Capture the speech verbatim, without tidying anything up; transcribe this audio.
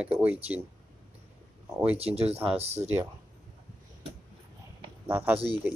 个味精，味精就是它的饲料。那它是一个。